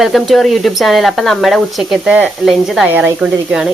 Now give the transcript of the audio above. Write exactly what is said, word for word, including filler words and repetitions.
Welcome to our YouTube channel. അപ്പം നമ്മുടെ ഉച്ചക്കത്തെ ലഞ്ച് തയ്യാറായിക്കൊണ്ടിരിക്കുകയാണ്.